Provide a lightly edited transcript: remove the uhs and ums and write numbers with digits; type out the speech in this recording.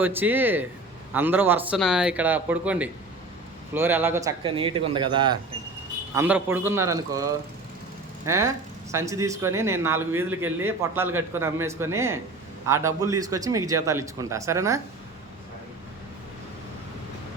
వచ్చి అందరూ వరుసన ఇక్కడ పడుకోండి. ఫ్లోర్ ఎలాగో చక్కగా నీట్గా ఉంది కదా, అందరూ పడుకున్నారనుకో, సంచి తీసుకొని నేను 4 వీధులకి వెళ్ళి పొట్లాలు కట్టుకొని అమ్మేసుకొని ఆ డబ్బులు తీసుకొచ్చి మీకు జీతాలు ఇచ్చుకుంటా, సరేనా?